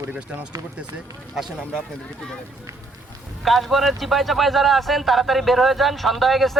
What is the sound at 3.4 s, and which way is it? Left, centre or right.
A man's voice, centre.